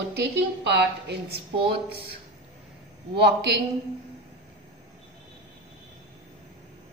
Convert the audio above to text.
Taking part in sports, walking.